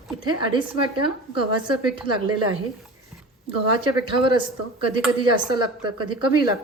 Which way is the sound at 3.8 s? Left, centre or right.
Centre.